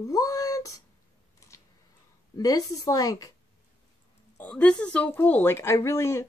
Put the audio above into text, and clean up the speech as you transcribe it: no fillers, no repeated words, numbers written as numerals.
What? This is like, this is so cool. Like, I really